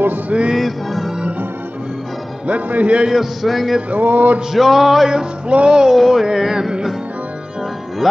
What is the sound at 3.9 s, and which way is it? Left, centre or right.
Music, right.